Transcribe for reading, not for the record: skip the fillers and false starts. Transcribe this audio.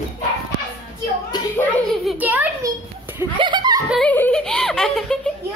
You scared me.